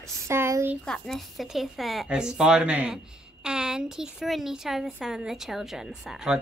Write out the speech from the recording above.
So we've got Mr. Pepper as Spider-Man. And he threw a net over some of the children, so.